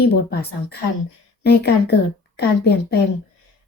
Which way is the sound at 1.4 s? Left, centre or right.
Left.